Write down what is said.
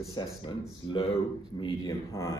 Assessments, low, medium, high.